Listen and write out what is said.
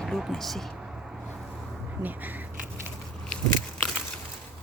รูปหน่อยสิ เนี่ย